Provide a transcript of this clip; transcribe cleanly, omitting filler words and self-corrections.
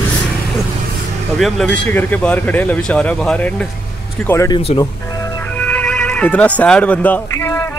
अभी हम लविश के घर के बाहर खड़े हैं, लविश आ रहा है बाहर एंड उसकी कॉलर ट्यून सुनो, इतना सैड बंदा।